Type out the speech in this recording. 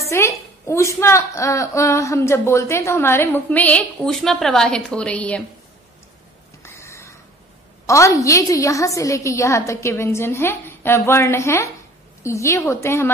से ऊष्मा, हम जब बोलते हैं तो हमारे मुख में एक ऊष्मा प्रवाहित हो रही है। और ये जो यहां से लेके यहां तक के व्यंजन है, वर्ण है, ये होते हैं।